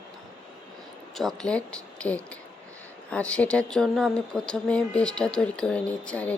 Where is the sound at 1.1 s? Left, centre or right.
Centre.